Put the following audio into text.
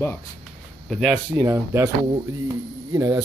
But that's, you know, that's what, you know, that's.